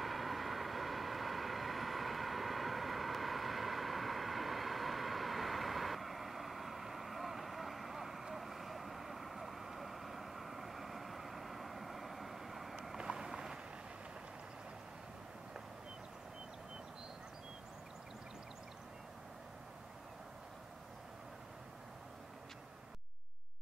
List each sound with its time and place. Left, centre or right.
0.0 s vehicle: centre
12.9 s vehicle: right